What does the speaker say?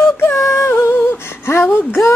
go, I will go.